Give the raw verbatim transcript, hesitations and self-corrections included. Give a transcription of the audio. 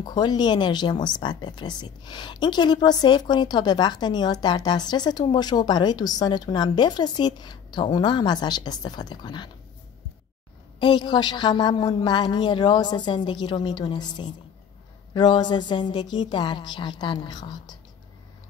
کلی انرژی مثبت بفرستید. این کلیپ رو save کنید تا به وقت نیاز در دسترستون باشه و برای دوستانتون هم بفرستید تا اونا هم ازش استفاده کنن. ای کاش هممون معنی راز زندگی رو می‌دونستیم. راز زندگی درک کردن می‌خواد.